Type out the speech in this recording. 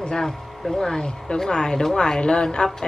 Sao? Đúng rồi, đúng rồi, đúng rồi, lên up.